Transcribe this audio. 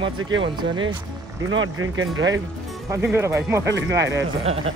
म चाहिँ के भन्छु भने, do not drink and drive. अनि मेरो भाइ मलाई लिनु आइरहेछ।